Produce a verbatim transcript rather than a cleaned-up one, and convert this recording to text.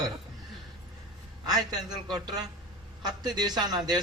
ಆಯ್ತು ಅಂತ ಕೊಟ್ರು. ಹತ್ತು ದಿವಸ ನಾನು ದೇವಸ್ಥಾನ.